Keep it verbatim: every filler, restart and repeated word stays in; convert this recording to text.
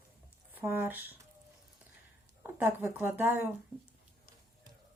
Фарш. Отак викладаю.